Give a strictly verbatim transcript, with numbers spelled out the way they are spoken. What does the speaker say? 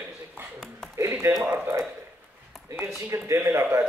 զեկույցով։ Էլի դեմը արտահայտվել։ Այսինքն դեմ են արտահայտվել։